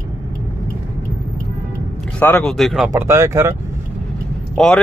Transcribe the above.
सारा कुछ देखना पड़ता है। खैर, और।